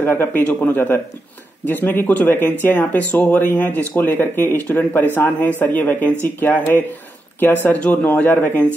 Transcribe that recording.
प्रकार का page open हो जाता है, जिसमें कि कुछ वैकेंसियां यहाँ पे शो हो रही हैं, जिसको लेकर के स्टूडेंट परेशान है। सर ये वैकेंसी क्या है, क्या सर जो 9000 वैकेंसी।